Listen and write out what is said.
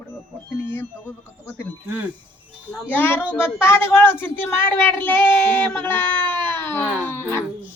ಕೊಡ್ಬೇಕು ಕೊಡ್ತೀನಿ, ಏನ್ ತಗೋಬೇಕು ತಗೋತೀನಿ. ಯಾರು ಭಕ್ತಾದಿಗಳು ಚಿಂತೆ ಮಾಡಬೇಡ್ರಲೇ ಮಗಳ.